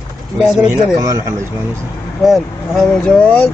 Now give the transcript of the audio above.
واسمي هنا كمال محمد إسماعيل. وين؟ هذا الجواز.